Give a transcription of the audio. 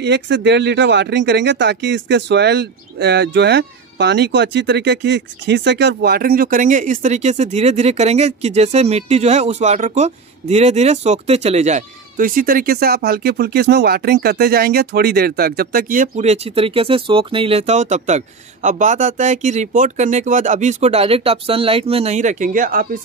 1 से 1.5 litre watering करेंगे ताकि इसके सॉइल जो है पानी को अच्छी तरीके की खींच सके। और वाटरिंग जो करेंगे इस तरीके से धीरे धीरे करेंगे कि जैसे मिट्टी जो है उस वाटर को धीरे धीरे सोखते चले जाए। तो इसी तरीके से आप हल्के फुल्के इसमें वाटरिंग करते जाएंगे थोड़ी देर तक, जब तक ये पूरी अच्छी तरीके से सोख नहीं लेता हो तब तक। अब बात आता है कि रिपोर्ट करने के बाद अभी इसको डायरेक्ट आप सनलाइट में नहीं रखेंगे, आप इस